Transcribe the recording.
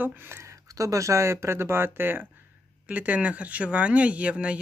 Хто бажає придбати клітинне харчування, є в наявності.